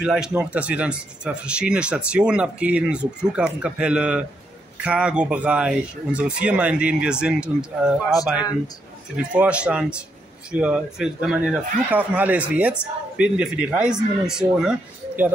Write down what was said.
Vielleicht noch, dass wir dann verschiedene Stationen abgehen, so Flughafenkapelle, Cargo-Bereich, unsere Firma, in dem wir sind und arbeiten, für den Vorstand, für wenn man in der Flughafenhalle ist wie jetzt, beten wir für die Reisenden und so. Ne? Ja,